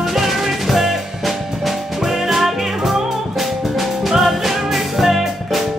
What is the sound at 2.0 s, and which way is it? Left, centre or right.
Music, centre.